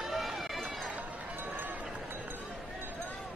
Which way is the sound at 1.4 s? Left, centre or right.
Right.